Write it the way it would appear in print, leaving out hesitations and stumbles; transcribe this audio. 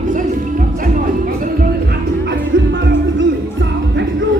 ไส้หน่อยฝั่งซ้ายหน่อยอัดขึ้นมาแล้วก็คือสาวเพชรลู